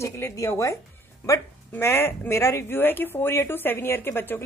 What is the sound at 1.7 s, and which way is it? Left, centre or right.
Speech, left.